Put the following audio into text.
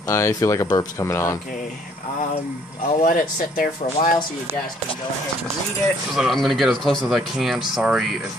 I feel like a burp's coming on. Okay, I'll let it sit there for a while so you guys can go ahead and read it. So I'm going to get as close as I can. Sorry if